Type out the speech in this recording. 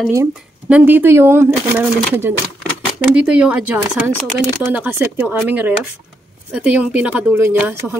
Nandito yung, ito meron din siya dyan, oh. Nandito yung adjustan. So, ganito nakaset yung aming ref. Ito yung pinakadulo niya. So,